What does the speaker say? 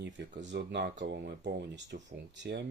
Magnific з однаковими повністю функціями.